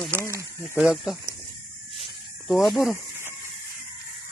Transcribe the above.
Payag ta. Ito abor.